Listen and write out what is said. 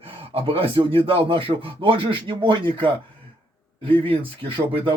Образил, не дал нашим. Ну он же ж не Моніка Левінський, щоб.